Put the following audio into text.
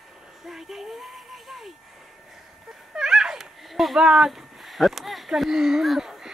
Dai, dai, dai, dai, dai, dai. Oh, va. Cammino.